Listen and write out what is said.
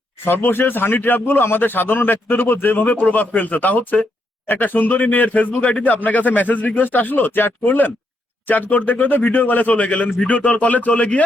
সর্বশেষ হানি ট্র্যাপগুলো আমাদের সাধারণ ব্যক্তিদের উপর যেভাবে প্রভাব ফেলছে তা হচ্ছে, একটা সুন্দরী মেয়ের ফেসবুক আইডিতে আপনার কাছে মেসেজ রিকোয়েস্ট আসলো, চ্যাট করলেন, চ্যাট করতে করতে ভিডিও কলে চলে গেলেন, ভিডিও কলে চলে গিয়ে।